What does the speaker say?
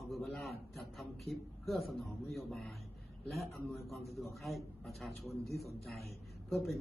อำเภอบ้านลาดจัดทำคลิปเพื่อสนองนโยบาย และอำนวยความสะดวกให้ประชาชนที่สนใจ เพื่อเป็น